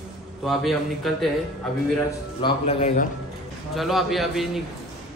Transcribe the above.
तो अभी हम निकलते हैं. अभी विराज लॉक लगाएगा. चलो, अभी अभी.